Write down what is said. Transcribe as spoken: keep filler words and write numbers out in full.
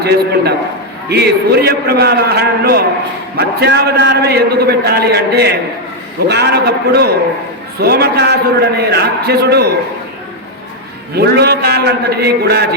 చేసుకుంటాం. ఈ సూర్యప్రభా వాహనంలో మత్స్యావతారమే ఎందుకు పెట్టాలి అంటే, ఒకానొకప్పుడు సోమకాసురుడనే రాక్షసుడు ముల్లోకాలంతటినీ కూడా.